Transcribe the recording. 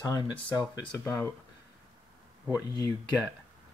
Time itself, it's about what you get.